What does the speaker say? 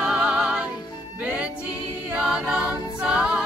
Beti arantza.